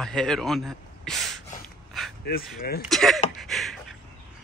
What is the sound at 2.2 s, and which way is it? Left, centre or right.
Speech, left.